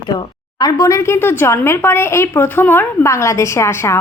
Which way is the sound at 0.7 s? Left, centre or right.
Left.